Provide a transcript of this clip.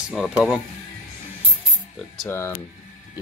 It's not a problem. But